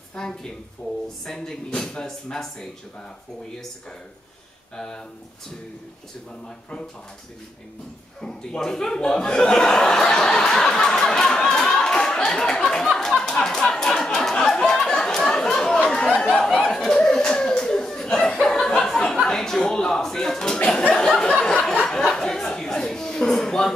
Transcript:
Thank him for sending me the first message about 4 years ago to one of my profiles in DD. One of them? One. Made you all laugh. See, I told you. You have to excuse me. One.